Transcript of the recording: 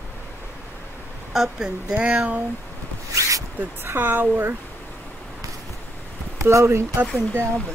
Up and down the tower, floating up and down the